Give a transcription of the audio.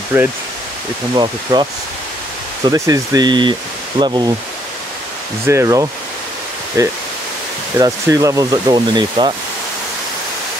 Bridge you can walk across. So this is the level 0. It has two levels that go underneath that.